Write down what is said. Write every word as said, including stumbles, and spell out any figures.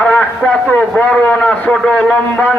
তারা কত বড় না ছোট, লম্বা।